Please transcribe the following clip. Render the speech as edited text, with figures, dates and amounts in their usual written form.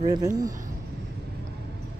Ribbon.